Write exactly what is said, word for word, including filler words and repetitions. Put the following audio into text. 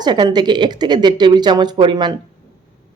সেখান থেকে এক থেকে দেড় টেবিল চামচ পরিমাণ।